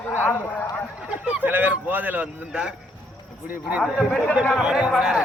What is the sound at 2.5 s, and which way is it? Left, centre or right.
Speech, centre.